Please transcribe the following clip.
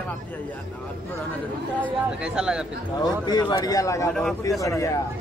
तो कैसा लगा फिल्म? बहुत ही बढ़िया लगा, बहुत ही बढ़िया।